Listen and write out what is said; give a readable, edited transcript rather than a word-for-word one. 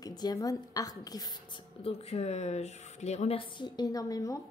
Diamond Art Gift. Donc je les remercie énormément.